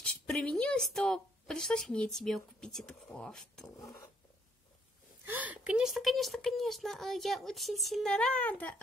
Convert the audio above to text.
Чуть провинилась, то пришлось мне тебе купить эту кофту. Конечно, конечно, конечно, я очень сильно рада.